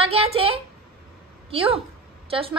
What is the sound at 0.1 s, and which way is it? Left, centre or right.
A woman's voice, centre.